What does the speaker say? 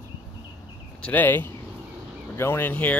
Today, we're going in here.